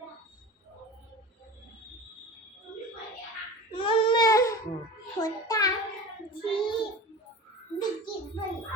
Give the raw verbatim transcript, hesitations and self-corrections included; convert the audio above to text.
Mummy. छोटा.